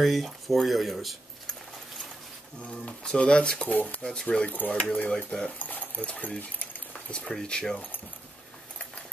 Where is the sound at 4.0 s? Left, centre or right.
Centre.